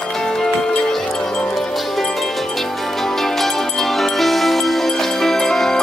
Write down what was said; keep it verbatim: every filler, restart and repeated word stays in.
(no speech)